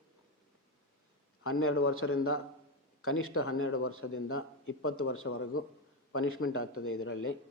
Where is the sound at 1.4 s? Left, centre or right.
Left.